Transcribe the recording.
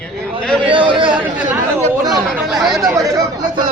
குறைந்தபட்சம் இல்ல சார்.